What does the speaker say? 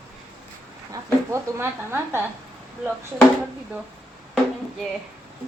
આપણે પોતું મારતા મારતા બ્લોગ શરૂ કરી દીધો, કેમ કે.